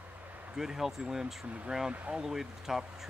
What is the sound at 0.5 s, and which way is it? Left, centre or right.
Speech, centre.